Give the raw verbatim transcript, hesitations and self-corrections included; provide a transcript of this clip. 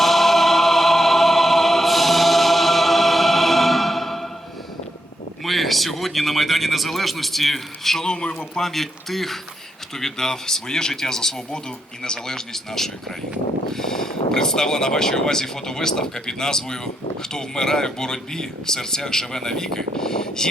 Ми сьогодні на Майдані Незалежності вшановуємо пам'ять тих, хто віддав своє життя за свободу і незалежність нашої країни. Представлена вашій увазі фотовиставка під назвою «Хто вмирає в боротьбі, в серцях живе навіки» є.